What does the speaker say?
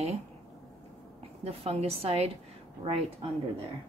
The fungicide right under there.